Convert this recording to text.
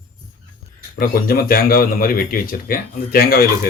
அப்புறம் கொஞ்சமாக தேங்காய் இந்த மாதிரி வெட்டி வச்சுருக்கேன். அந்த தேங்காயில்.